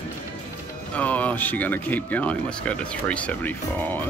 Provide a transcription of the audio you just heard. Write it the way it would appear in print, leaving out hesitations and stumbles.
Oh, she's going to keep going. Let's go to 375.